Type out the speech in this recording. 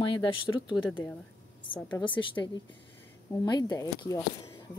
Da estrutura dela, só para vocês terem uma ideia aqui, ó.